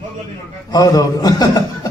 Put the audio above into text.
ಹೌದೌದು.